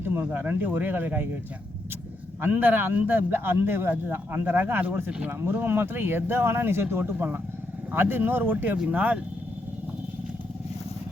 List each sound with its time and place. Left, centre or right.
0.0 s speech: right
2.4 s speech: right